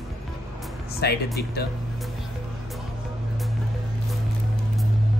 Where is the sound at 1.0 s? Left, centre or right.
Left.